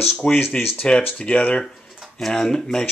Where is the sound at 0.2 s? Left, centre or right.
Left.